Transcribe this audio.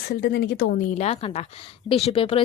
Result എന്ന് എനിക്ക് തോന്നിയില്ല. കണ്ട, ടിഷ്യൂ പേപ്പർ.